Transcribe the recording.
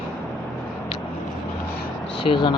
Season.